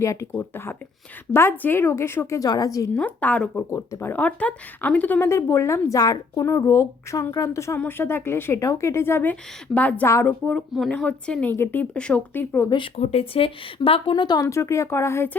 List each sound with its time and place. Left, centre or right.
0.0 s speech: left
2.4 s a woman's voice: left
2.9 s a woman's voice: centre
5.3 s speech: left
5.9 s a woman's voice: left
6.4 s speech: left
7.8 s speech: left
9.3 s a woman's voice: centre
10.8 s a woman's voice: centre
11.5 s speech: left
11.9 s a woman's voice: centre
12.7 s speech: left
13.7 s speech: left
14.5 s speech: left